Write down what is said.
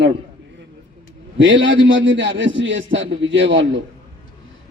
వేలాది మందిని అరెస్ట్ చేస్తారు విజయవాడలో.